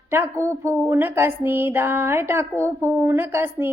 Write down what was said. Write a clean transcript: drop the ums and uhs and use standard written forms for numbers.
टाकू फून कसनी दाय, टाकू फून कसनी.